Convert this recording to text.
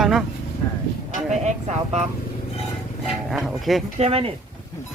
เนาะ เอาไปแอคสาวปั๊ม อ่ะโอเค ใช่ไหมนี่?